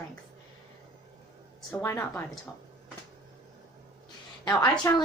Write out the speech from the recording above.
So why not buy the top? Now, I challenge